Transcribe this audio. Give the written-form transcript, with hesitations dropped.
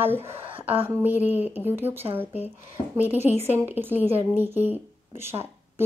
मेरे YouTube channel पे मेरी recent Italy journey की।